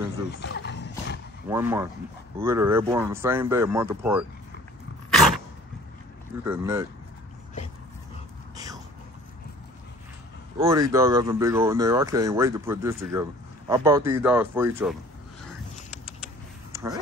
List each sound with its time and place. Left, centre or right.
0.4 s a sound: left
1.5 s speech: centre
5.1 s dog: centre
6.4 s speech: centre
10.6 s speech: centre
16.7 s a sound: centre